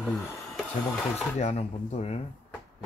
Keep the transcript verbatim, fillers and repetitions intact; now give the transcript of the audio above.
재봉틀 수리하는 분들.